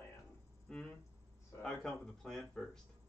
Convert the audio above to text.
So I would come up with a plan first.